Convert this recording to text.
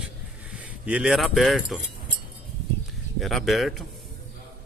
E ele era aberto. Era aberto.